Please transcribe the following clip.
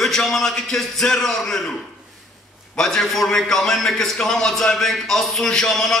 Այդ ժամանակը քեզ ձեռ առնելու։ Բայց երբ որ մենք ամեն մեկս կհամաձայնվենք Աստծուն ժամանակ